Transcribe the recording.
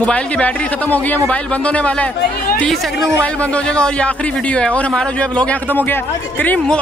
Mobile की battery खत्म हो गई है, मोबाइल बंद होने वाला है, 30 सेकंड में मोबाइल बंद हो जाएगा। और ये आखिरी वीडियो है और हमारा जो है व्लॉग यहाँ खत्म हो गया है। करीम।